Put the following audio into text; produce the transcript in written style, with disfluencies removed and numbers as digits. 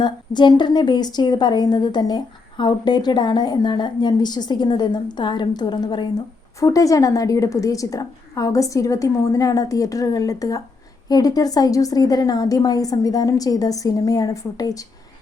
ജെൻഡറിനെ base ചെയ്ത് പറയുന്നത് തന്നെ ഔട്ട്ഡേറ്റഡ് ആണ് എന്നാണ് ഞാൻ വിശ്വസിക്കുന്നതെന്നും താരം തുറന്നു പറയുന്നു. ഫുട്ടേജാണ് നടിയുടെ പുതിയ ചിത്രം. ഓഗസ്റ്റ് 23-നാണ് തിയേറ്ററുകളിലെത്തുക. എഡിറ്റർ സൈജു ശ്രീധരൻ ആദ്യമായി സംവിധാനം ചെയ്ത സിനിമയാണ് ഫുട്ടേജ്.